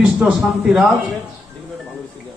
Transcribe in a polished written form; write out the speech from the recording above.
Shantiraj.